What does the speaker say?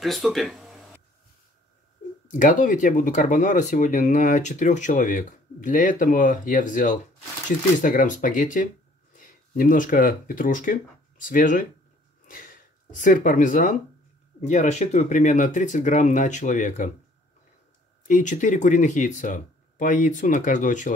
Приступим. Готовить я буду карбонару сегодня на 4 человек. Для этого я взял 400 грамм спагетти, немножко петрушки свежей, сыр пармезан, я рассчитываю примерно 30 грамм на человека, и 4 куриных яйца, по яйцу на каждого человека.